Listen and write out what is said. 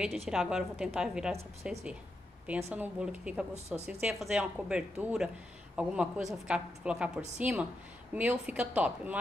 De tirar agora, eu vou tentar virar só pra vocês verem. Pensa num bolo que fica gostoso. Se você fazer uma cobertura, alguma coisa, colocar por cima, meu, fica top.